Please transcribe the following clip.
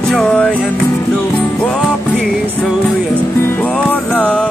Joy and oh peace, oh yes, oh love.